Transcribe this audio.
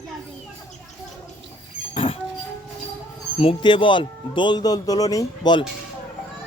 মুখ দিয়ে বল, দোল দোল দোলনি বল।